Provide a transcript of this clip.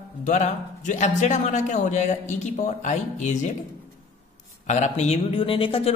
द्वारा जो F Z हमारा क्या हो जाएगा, ई की power I A Z. अगर आपने ये वीडियो नहीं देखा तो।